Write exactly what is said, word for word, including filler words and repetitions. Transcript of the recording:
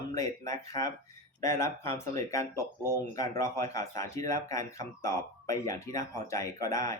ำเร็จนะครับ ได้รับความสำเร็จการตกลงการรอคอยข่าวสารที่ได้รับการคำตอบไปอย่างที่น่าพอใจก็ได้